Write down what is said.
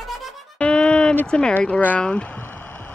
And it's a merry-go-round.